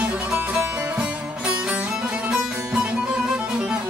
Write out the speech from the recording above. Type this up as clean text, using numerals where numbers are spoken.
(no speech)